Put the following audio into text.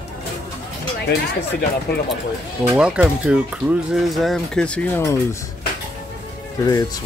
Then just go sit down. I'll put it on my plate. Welcome to Cruises and Casinos. Today it's